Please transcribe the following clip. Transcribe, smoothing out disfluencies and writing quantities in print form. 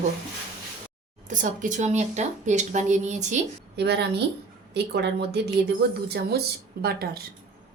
তো সব কিছু আমি একটা পেস্ট বানিয়ে নিয়েছি। এবার আমি এই কড়ার মধ্যে দিয়ে দেব 2 চামচ বাটার।